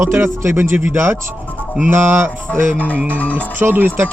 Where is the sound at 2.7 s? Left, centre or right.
Left.